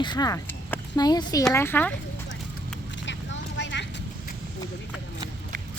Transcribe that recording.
ค่ะ ไหนสีอะไรคะ จับน้องเอาไว้นะ